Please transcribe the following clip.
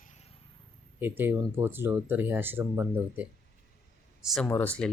येथे येऊन पोहोचलो तर हे आश्रम बंद होते. समोर असलेले.